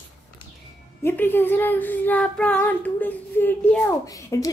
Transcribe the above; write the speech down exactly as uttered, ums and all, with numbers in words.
எப்படி on today's video.